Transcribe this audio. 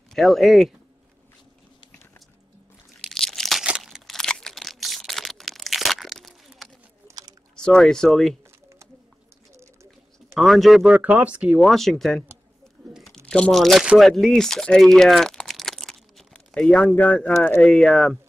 LA. Sorry, Soli. Andre Burakovsky, Washington. Come on, let's go at least a young gun, a.